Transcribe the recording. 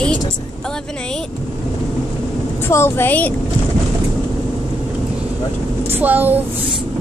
8, 11, 8, 12, 8, 12.